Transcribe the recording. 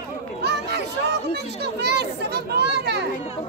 Ah, mais jogo, menos conversa, vambora!